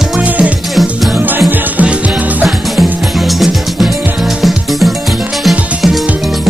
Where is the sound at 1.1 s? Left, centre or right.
Right.